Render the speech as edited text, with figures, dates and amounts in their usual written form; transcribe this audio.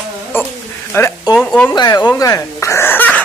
अरे ओम, ओम कहाँ है? ओम कहाँ है?